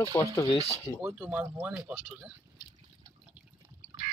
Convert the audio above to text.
কষ্ট বেশি। ওই তো মাছ বোয়ানি কষ্ট যে।